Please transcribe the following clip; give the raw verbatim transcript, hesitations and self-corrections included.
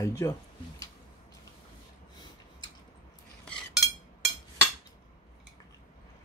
알죠?